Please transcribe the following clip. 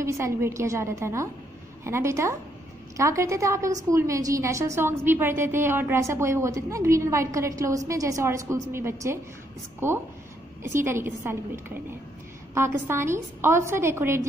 भी सेलिब्रेट किया जा रहा था ना, है ना बेटा? क्या करते थे आप लोग स्कूल में जी? नेशनल सॉन्ग्स भी पढ़ते थे और ड्रेसअप हुए होते थे ना green and white colour clothes में, जैसे और स्कूल्स में बच्चे इसको इसी तरीके से सेलिब्रेट करते हैं। Pakistanis also decorate.